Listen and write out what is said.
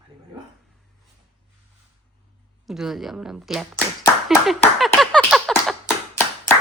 જોજે, હમણાં ક્લેપ કરશે.